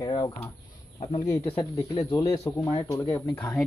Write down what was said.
খেৰ আৰু ঘাঁহ। আপোনালোকে এইটো চাইড দেখিলে য'লে চকু মাৰে তলৈকে আপুনি ঘাঁহে।